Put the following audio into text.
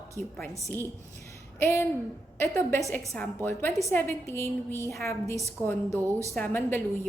Occupancy. And ito best example, 2017, we have this condo sa Mandaluyong.